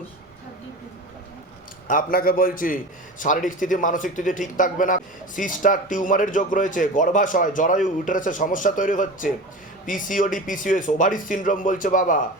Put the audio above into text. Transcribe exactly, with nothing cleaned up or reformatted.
আপনাকে বলছি, শারীরিক স্থিতি, মানসিক স্থিতি ঠিক থাকবে না। সিস্টার টিউমারের যোগ রয়েছে, গর্ভাশয়, জরায়ু, ইউটেরাসের সমস্যা তৈরি হচ্ছে, PCOD, PCOS, ovary syndrome বলছে বাবা।